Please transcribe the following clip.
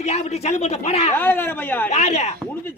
ஏன் விட்டு செலவு பண்ணிட்டு போடா. வேலைக்கார பையன். யாரு? உனக்கு.